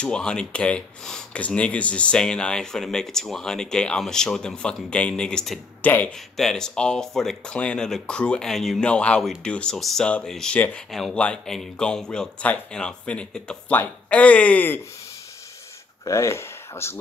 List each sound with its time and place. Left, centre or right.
0.0 s speech: centre
5.8 s speech: left
6.3 s speech: centre
8.8 s speech: centre
10.9 s speech: centre; by 14.8 s left
16.1 s speech: left